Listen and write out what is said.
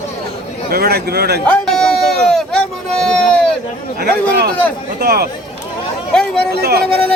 কত?